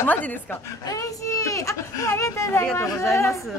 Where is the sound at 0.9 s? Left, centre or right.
Left.